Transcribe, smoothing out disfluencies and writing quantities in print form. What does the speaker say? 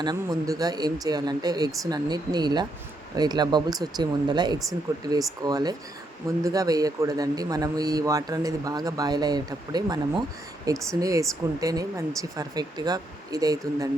మనం ముందుగా ఏం చేయాలంటే ఎగ్స్ని అన్నిటినీ ఇలా ఇట్లా బబుల్స్ వచ్చే ముందర ఎగ్స్ని కొట్టి వేసుకోవాలి. ముందుగా వేయకూడదండి. మనము ఈ వాటర్ అనేది బాగా బాయిల్ అయ్యేటప్పుడే మనము ఎగ్స్ని వేసుకుంటేనే మంచి పర్ఫెక్ట్గా ఇదవుతుందండి.